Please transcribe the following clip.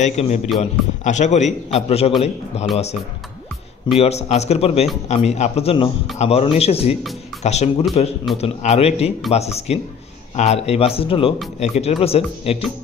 আলাইকুম এভরিওয়ান, আশা করি আপনারা সকলেই ভালো আছেন। ভিউয়ার্স, আজকের পর্বে আমি আপনার জন্য আবারও নিয়ে এসেছি কাশেম গ্রুপের নতুন আরও একটি বাস স্ক্রিন। আর এই বাস স্ক্রিন হলো একে ট্রাভেলসের একটি।